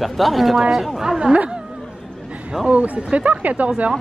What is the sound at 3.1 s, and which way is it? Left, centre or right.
Speech, right.